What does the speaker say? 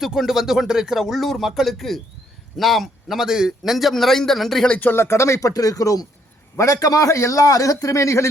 கொண்டு வந்து கொண்டிருக்கிற உள்ளூர் மக்களுக்கு நாம் நமது நெஞ்சம் நிறைந்த நன்றிகளை சொல்ல கடமைப்பட்டிருக்கிறோம். வழக்கமாக எல்லா அருகத்திருமேனிகளிலும்.